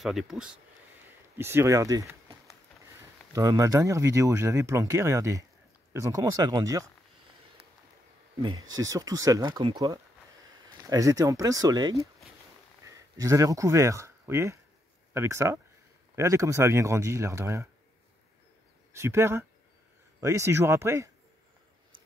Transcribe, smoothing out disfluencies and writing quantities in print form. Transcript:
Faire des pousses. Ici, regardez. Dans ma dernière vidéo, je les avais planquées, regardez. Elles ont commencé à grandir. Mais c'est surtout celles-là, comme quoi. Elles étaient en plein soleil. Je les avais recouvertes, vous voyez, avec ça. Regardez comme ça a bien grandi, l'air de rien. Super, hein? Vous voyez, 6 jours après.